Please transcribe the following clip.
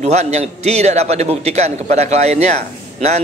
Tuduhan yang tidak dapat dibuktikan kepada kliennya.